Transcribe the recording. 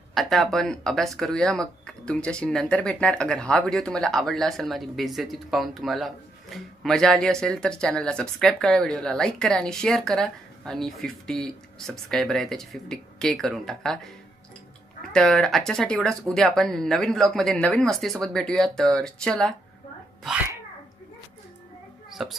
आता आपण अभ्यास करूया, मग तुमच्याशी नंतर भेटणार. अगर हा व्हिडिओ तुम्हाला आवडला असेल, माझी बेइज्जती पाहून तुम्हाला मजा आली असेल, तर चॅनलला सबस्क्राईब करा, व्हिडिओला लाईक करा आणि शेअर करा. आणि 50 सबस्क्रायबर आहे, त्याचे 50K करून टाका. तर आजच्यासाठी एवढंच. उद्या आपण नवीन ब्लॉगमध्ये नवीन मस्तीसोबत भेटूया. तर चला, बाय.